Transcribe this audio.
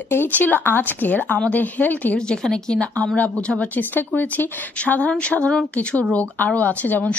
এই ছিল আজকের আমাদের হেলথ টিপস, যেখানে কিনা আমরা বোঝাবার চেষ্টা করেছি সাধারণ সাধারণ কিছু রোগ আরও আছে, যেমন।